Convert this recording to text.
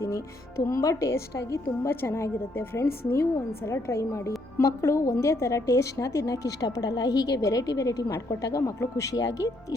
ತುಂಬ ಟೇಸ್ಟಾಗಿ ತುಂಬ ಚೆನ್ನಾಗಿರುತ್ತೆ ಫ್ರೆಂಡ್ಸ್. ನೀವು ಒಂದು ಸಲ ಟ್ರೈ ಮಾಡಿ. ಮಕ್ಕಳು ಒಂದೇ ಥರ ಟೇಸ್ಟ್ನ ತಿನ್ನೋಕ್ಕೆ ಇಷ್ಟಪಡಲ್ಲ. ಹೀಗೆ ವೆರೈಟಿ ವೆರೈಟಿ ಮಾಡಿಕೊಟ್ಟಾಗ ಮಕ್ಕಳು ಖುಷಿಯಾಗಿ.